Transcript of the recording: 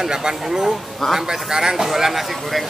80 sampai sekarang jualan nasi goreng.